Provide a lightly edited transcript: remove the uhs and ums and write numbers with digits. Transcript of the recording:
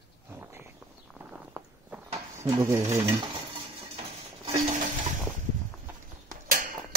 Okay. Så lukker jeg her igen.